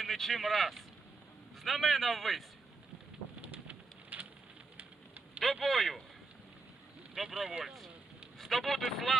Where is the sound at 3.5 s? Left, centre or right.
Right.